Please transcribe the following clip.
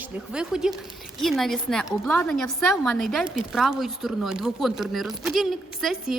Виходів і навісне обладнання, все в мене йде під правою стороною. Двоконтурний розподільник, все з цієї.